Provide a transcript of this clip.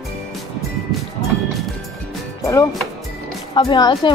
चलो अब यहाँ से।